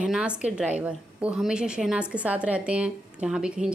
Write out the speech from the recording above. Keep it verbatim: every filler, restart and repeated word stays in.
शहनाज के ड्राइवर, वो हमेशा शहनाज के साथ रहते हैं जहाँ भी कहीं।